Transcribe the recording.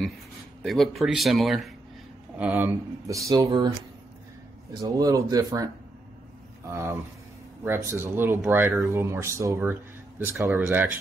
They look pretty similar. The silver is a little different. Repz is a little brighter, a little more silver. This color was actually